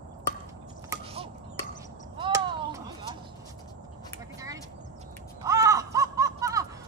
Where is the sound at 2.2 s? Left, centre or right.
Centre.